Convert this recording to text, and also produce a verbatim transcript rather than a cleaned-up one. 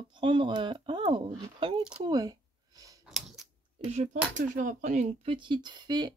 Prendre... Oh, du premier coup, ouais. Je pense que je vais reprendre une petite fée.